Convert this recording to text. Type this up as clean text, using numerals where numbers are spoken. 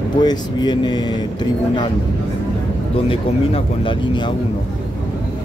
Después viene Tribunal, donde combina con la línea 1.